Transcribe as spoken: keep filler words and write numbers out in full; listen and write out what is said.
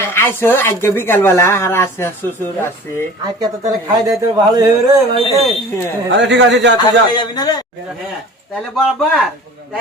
আইসো আজকে বিকাল বেলা আর আছে শ্বশুর আছে। আজকে তো তাহলে খাই দেয় তোর ভালোই হবে রে বাড়িতে। আরে ঠিক আছে, যা তুই যা। যাবি না রে? হ্যাঁ, তাহলে বরাবর।